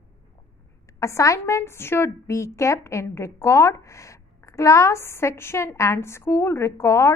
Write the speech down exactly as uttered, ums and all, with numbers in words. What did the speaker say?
Assignments should be kept in record, class, section and school record.